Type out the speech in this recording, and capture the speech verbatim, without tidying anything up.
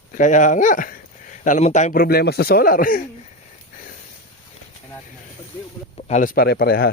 Kaya nga, wala naman tayong problema sa solar. Halos pare-pareha.